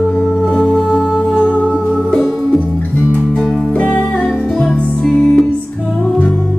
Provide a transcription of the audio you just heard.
At what seas cold.